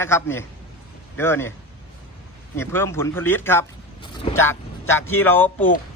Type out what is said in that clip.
ครับนี่ เด้อนี่ นี่เพิ่มผลผลิตครับ จากที่เราปลูก